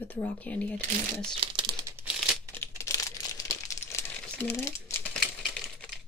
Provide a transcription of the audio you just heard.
With the raw candy, I try my best. Some of it.